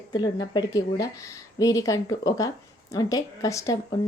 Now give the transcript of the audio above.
శక్తులు ఉన్నప్పటికీ కూడా వీరికంటూ ఒక అంటే కష్టం.